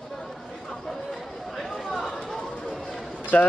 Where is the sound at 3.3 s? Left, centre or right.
Left.